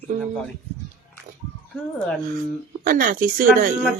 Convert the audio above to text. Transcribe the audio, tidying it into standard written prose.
39 นี่ คืออัน มันน่าสิซื้อได้